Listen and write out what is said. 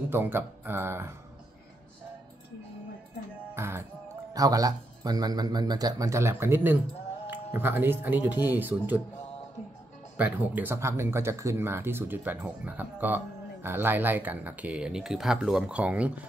ตรงกับ เท่ากันละมันจะแลบกันนิดนึง นะครับอันนี้อยู่ที่ 0.86 เดี๋ยวสักพักหนึ่งก็จะขึ้นมาที่ 0.86 นะครับ ก็ไล่ไล่กันโอเค อันนี้คือภาพรวมของ